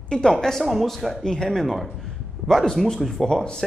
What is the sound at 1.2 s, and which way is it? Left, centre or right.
Speech, centre.